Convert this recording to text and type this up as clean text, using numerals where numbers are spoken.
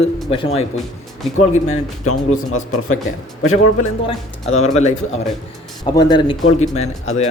വിഷമായി പോയി. Nicole കിഡ്മാനും Tom ക്രൂസും was perfect ആയിരുന്നു. പക്ഷേ കുഴപ്പമില്ല, എന്ത് പറയാം, അത് അവരുടെ ലൈഫ് അവരെ. അപ്പോൾ എന്തായാലും നിക്കോൾ കിഡ്മാൻ അത്.